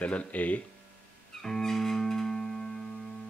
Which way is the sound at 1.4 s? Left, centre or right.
Centre.